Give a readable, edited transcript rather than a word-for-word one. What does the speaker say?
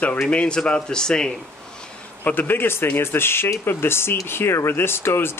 Though remains about the same. But the biggest thing is the shape of the seat here, where this goes